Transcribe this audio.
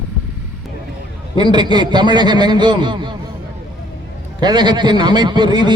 இன்றைக்கு தமிழகம் எங்கும் கழகத்தின் அமைப்பு ரீதி.